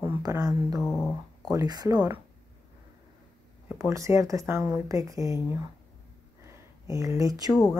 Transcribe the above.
Comprando coliflor, que por cierto están muy pequeños. Lechuga.